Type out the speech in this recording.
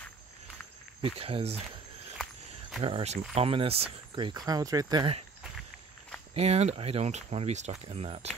because there are some ominous gray clouds right there, and I don't want to be stuck in that.